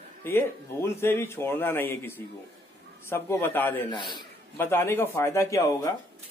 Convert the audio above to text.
तो ये भूल से भी छोड़ना नहीं है किसी को, सबको बता देना है। बताने का फायदा क्या होगा?